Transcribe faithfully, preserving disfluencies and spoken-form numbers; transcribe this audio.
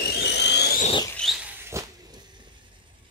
(no speech)